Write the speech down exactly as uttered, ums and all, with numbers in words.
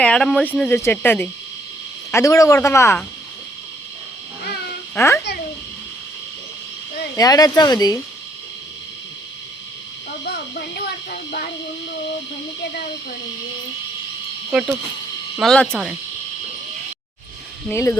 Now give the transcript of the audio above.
ఏడ మొలిసింది చూడు చెట్టు అది. అది కూడా కొడతావా? ఆ? ఏడొచ్చావు అది? బాబా, బండి పడతారు బాడి ముందు బండికే దాడుకోండి. కొట్టు, మళ్ళీ వచ్చాను. నీళ్ళు.